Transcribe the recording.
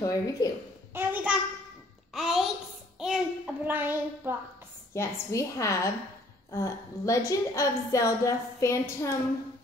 Toy review. And we got eggs and a blind box. Yes, we have Legend of Zelda Phantom.